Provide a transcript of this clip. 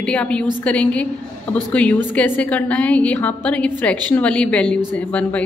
आप यूज़ करेंगे। अब उसको यूज़ कैसे करना है, यहाँ पर ये फ्रैक्शन वाली वैल्यूज़ हैं, 1 बाई।